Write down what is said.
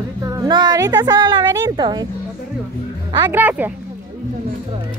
No, ahorita solo laberinto. Ah, gracias.